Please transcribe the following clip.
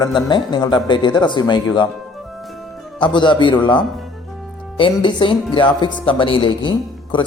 ഉടൻ തന്നെ നിങ്ങളുടെ അപ്ഡേറ്റ് ചെയ്ത് റെസ്യൂം അയക്കുക. അബുദാബിയിലുള്ള N design graphics കമ്പനിയിലേക്ക് കുറച്ച്.